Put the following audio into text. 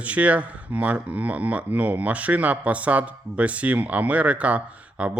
Ну, машина Passat B7 Америка або.